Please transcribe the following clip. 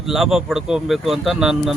ಲಾಭ ಪಡ್ಕೊಬೇಕು ಅಂತ ನಾನು.